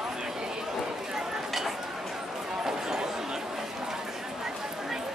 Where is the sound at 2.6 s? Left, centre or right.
Right.